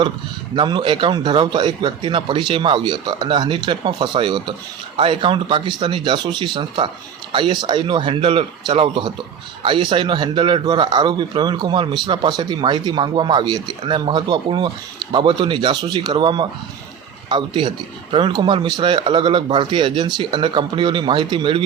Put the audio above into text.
નામનું એકાઉન્ટ ધરાવતા એક વ્યક્તિના પરિચયમાં આવ્યો હતો અને હની ટ્રેપમાં ફસાયો હતો. આ એકાઉન્ટ પાકિસ્તાની જાસૂસી સંસ્થા આઈએસઆઈનો હેન્ડલર ચલાવતો હતો. આઈએસઆઈનો હેન્ડલર દ્વારા આરોપી પ્રવીણકુમાર મિશ્રા પાસેથી માહિતી માંગવામાં આવી હતી અને મહત્વપૂર્ણ બાબતોની જાસૂસી કરવામાં આવતી હતી. પ્રવીણકુમાર મિશ્રાએ અલગ અલગ ભારતીય એજન્સી અને કંપનીઓની માહિતી મેળવી.